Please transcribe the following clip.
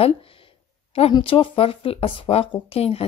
راه متوفر في الأسواق وكاين.